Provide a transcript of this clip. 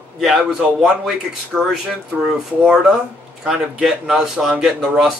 Yeah, it was a 1-week excursion through Florida, kind of getting us on, getting the rust